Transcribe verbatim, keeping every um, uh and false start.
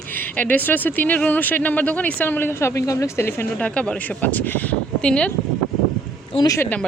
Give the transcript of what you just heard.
অ্যাড্রেসটা হচ্ছে তিনের উনষাট নম্বর দোকান, eastern Mallika shopping complex, elephant road, Dhaka বারোশো পাঁচ, তিনের উনষাট নাম্বার।